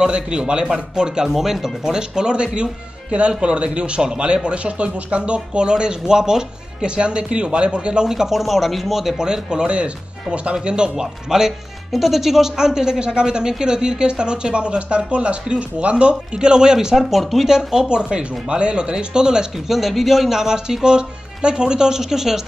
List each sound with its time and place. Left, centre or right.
0.0 s speech: right
8.1 s speech: centre
17.1 s speech: centre
17.5 s speech: centre
17.8 s speech: right
19.7 s speech: centre